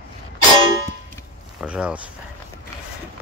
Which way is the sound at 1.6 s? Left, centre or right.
Centre.